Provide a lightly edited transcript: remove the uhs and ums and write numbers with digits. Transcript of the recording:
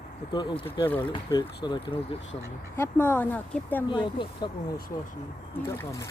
I do it all together a little bit so they can all get something. Have more? No, give them one. Yeah, I've got a couple more slices. You got one more.